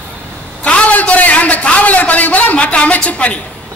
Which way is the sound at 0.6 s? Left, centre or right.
Left.